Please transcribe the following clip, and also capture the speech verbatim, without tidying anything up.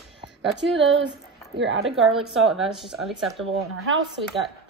Got two of those. We were out of garlic salt, and that's just unacceptable in our house. So we got